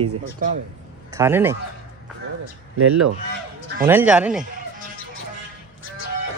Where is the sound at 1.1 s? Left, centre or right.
Centre.